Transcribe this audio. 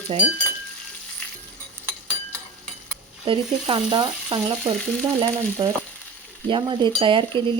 आहे. तर इथे कांदा चांगला परतून झाल्यानंतर यामध्ये तयार केलेली.